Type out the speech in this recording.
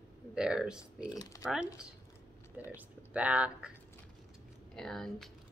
There's the front, there's the back, and